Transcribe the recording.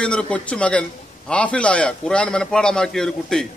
ഒരു കൊച്ചുമകൻ ഹാഫിളായ ഖുർആൻ മനപ്പാഠമാക്കിയ ഒരു കുട്ടി.